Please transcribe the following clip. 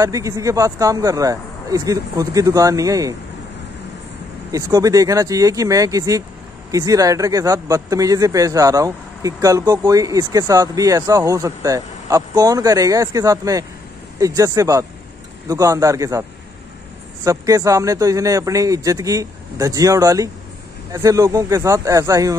भी किसी के पास काम कर रहा है, इसकी खुद की दुकान नहीं है ये। इसको भी देखना चाहिए कि मैं किसी राइडर के साथ बदतमीजी से पेश आ रहा हूँ कि कल को कोई इसके साथ भी ऐसा हो सकता है। अब कौन करेगा इसके साथ में इज्जत से बात, दुकानदार के साथ? सबके सामने तो इसने अपनी इज्जत की धज्जियां उड़ा ली। ऐसे लोगों के साथ ऐसा ही।